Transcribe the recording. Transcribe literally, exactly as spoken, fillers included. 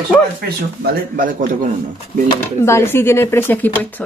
Eso va el peso, ¿vale? Vale cuatro coma uno. Viene el precio. Vale, sí, tiene el precio aquí puesto.